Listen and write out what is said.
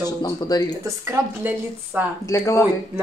Что нам подарили. Это скраб для лица. Для головы. Ой, для